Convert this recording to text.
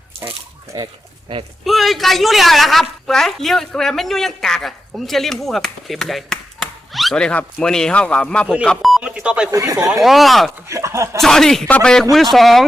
แอกแอกแอกเฮ้ยไก่ยูเรียเหรอครับไปเลี้ยวแกแม่นยูยังกากอ่ะผมเชียร์ลิเวอร์พูลครับเต็มใจ สวัสดีครับเมื่อนี้เฮากับมาพบกับ มันติดต่อไปคู่ที่สอง โอ้จอนี่ต่อไปคู่ที่สอง